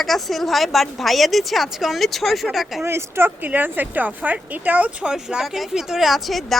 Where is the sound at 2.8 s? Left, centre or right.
Right.